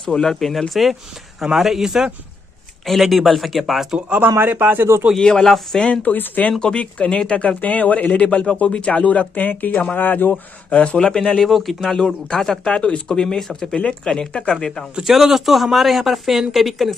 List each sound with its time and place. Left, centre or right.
0.1 s a man's voice: centre
2.8 s speech: centre
4.1 s speech: right
5.2 s speech: centre
6.0 s speech: left
6.6 s speech: left
10.3 s speech: left
11.4 s speech: centre
15.0 s speech: centre